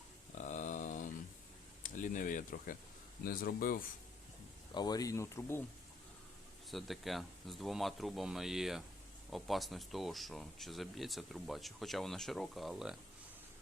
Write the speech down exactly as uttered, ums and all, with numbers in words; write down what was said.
Е, лінивий я трохи, не зробив аварійну трубу. Все-таки з двома трубами є опасність того, що чи заб'ється труба, чи хоча вона широка, але.